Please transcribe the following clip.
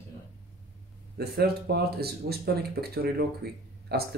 The third part is whispering pectoriloquy. Ask the